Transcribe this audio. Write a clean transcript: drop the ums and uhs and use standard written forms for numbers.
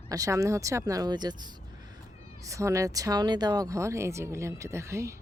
আর সামনে হচ্ছে আপনার ওই যে ছনের ছাউনি দেওয়া ঘর, এই যেগুলি আমি একটু দেখাই।